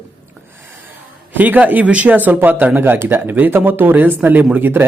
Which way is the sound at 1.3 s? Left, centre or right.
Right.